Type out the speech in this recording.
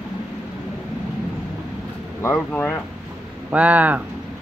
Loading ramp. Wow.